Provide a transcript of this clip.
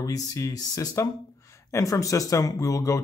We see system, and from system, we will go